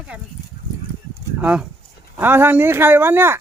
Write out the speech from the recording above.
เอาทางนี้ใครวะเนี่ย